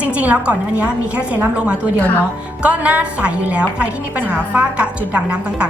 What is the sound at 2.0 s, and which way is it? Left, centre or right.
Speech, left.